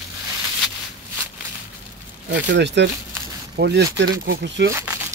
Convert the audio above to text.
Arkadaşlar, polyesterin kokusu.